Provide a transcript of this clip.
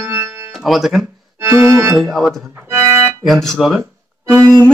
আবার দেখেন, আবার দেখেন এখান থেকে শুরু হবে। তুমি।